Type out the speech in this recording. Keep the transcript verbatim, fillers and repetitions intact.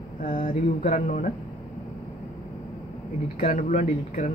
Review කරන්න ඕන. Edit කරන්න පුළුවන්, ඩිලීට් කරන්න.